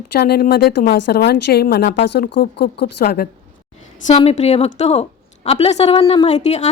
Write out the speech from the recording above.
चॅनेलमध्ये तुम्हा सर्वांचे मनापासून खूप खूप खूप स्वागत. स्वामी प्रिय भक्त हो, आपल्या सर्वांना माहिती.